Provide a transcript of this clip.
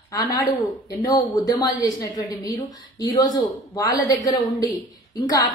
ఆనాడు ఎన్నో ఉద్యమాలు చేసినటువంటి మీరు ఈరోజు వాళ్ళ దగ్గర ఉండి ఇంకా.